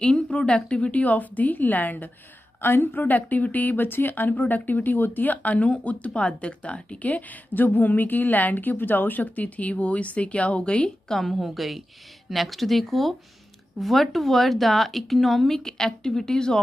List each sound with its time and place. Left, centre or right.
0.0 s a woman's voice: left
11.1 s speech: centre